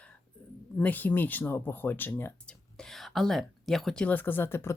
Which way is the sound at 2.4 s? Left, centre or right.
Centre.